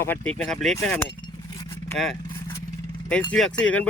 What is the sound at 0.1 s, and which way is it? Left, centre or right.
Speech, centre.